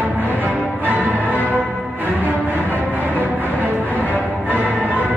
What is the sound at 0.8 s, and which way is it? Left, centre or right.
Music, right.